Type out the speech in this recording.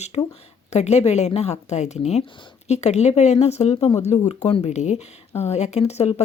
ಕಡಲೆಬೇಳೆಯನ್ನು ಹಾಕ್ತಾಯಿದ್ದೀನಿ. ಈ ಕಡಲೆಬೇಳೆನ ಸ್ವಲ್ಪ ಮೊದಲು ಹುರ್ಕೊಂಡ್ಬಿಡಿ, ಯಾಕೆಂದರೆ ಸ್ವಲ್ಪ.